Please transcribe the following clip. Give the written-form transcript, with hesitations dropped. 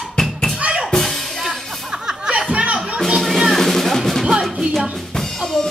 哎呦，这车老中讲的啊，歹去啊，啊无。